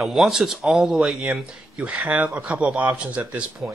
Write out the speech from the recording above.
Now once it's all the way in, you have a couple of options at this point.